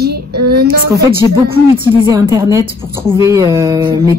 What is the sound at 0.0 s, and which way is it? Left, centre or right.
Child singing, right.